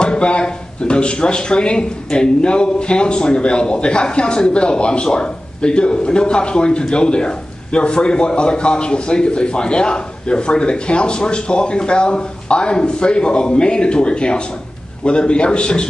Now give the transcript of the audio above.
Right back to no stress training and no counseling available. They have counseling available, I'm sorry. They do, but no cop's going to go there. They're afraid of what other cops will think if they find out. They're afraid of the counselors talking about them. I am in favor of mandatory counseling, whether it be every 6